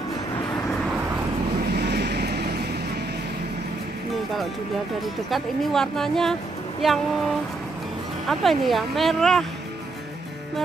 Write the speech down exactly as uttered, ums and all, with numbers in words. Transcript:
Ini kalau dilihat dari dekat ini warnanya yang apa ini ya, merah.